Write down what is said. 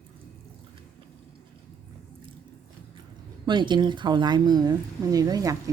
บ่ได้กินข้าวหลายมื้อ มื้อนี้เลยอยากกิน